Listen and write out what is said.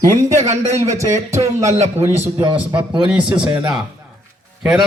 India കണ്ടതിൽ വെച്ച് ഏറ്റവും നല്ല പോലീസ് സേന കേരള.